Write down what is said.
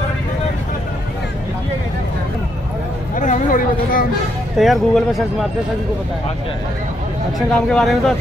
अरे हमें थोड़ी पता था। तो यार गूगल पे सर्च मारते सभी को पता है अक्षरधाम के बारे में तो।